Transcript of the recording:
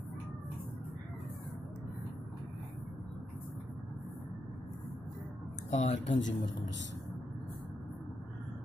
Or consumer goods.